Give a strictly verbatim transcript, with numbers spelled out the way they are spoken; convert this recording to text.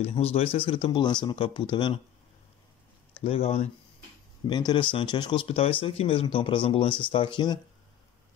Os dois tá escrito ambulância no capô, tá vendo? Legal, né? Bem interessante. Acho que o hospital é esse aqui mesmo, então, para as ambulâncias estar aqui, né?